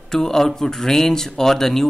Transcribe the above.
To output range or the new